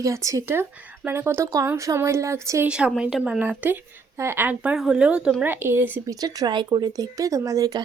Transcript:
গেছে এটা, মানে কত কম সময় লাগছে এই সামাইটা বানাতে। তাই একবার হলেও তোমরা এই রেসিপিটা ট্রাই করে দেখবে, তোমাদের কাছে।